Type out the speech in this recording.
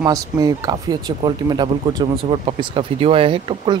Mask में काफ़ी अच्छे क्वालिटी में double coat German shepherd puppies का वीडियो आया है। Top quality.